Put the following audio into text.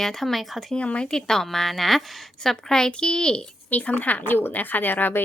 ทำไมเขาถึงยังไม่ติดต่อมานะสำหรับใครที่มีคำถามอยู่นะคะ เดี๋ยวเราไป